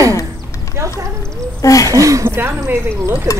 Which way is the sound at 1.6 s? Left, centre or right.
Left.